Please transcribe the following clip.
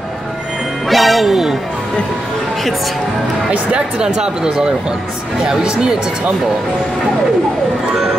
No! I stacked it on top of those other ones. Yeah, we just need it to tumble.